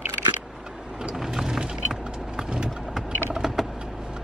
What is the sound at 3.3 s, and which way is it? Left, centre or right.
Typing, centre.